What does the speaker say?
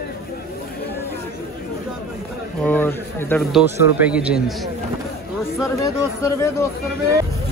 और इधर 200 रुपये की जीन्स। 200 रुपये, 200 रुपये, 200 रुपये।